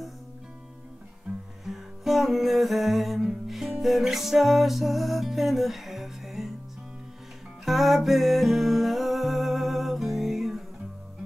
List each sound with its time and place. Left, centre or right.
1.3 s music: centre
1.6 s music: centre
7.6 s music: centre